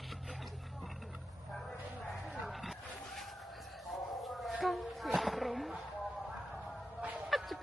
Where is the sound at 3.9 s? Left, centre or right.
Centre.